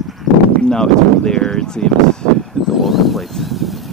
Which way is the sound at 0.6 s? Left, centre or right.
Centre.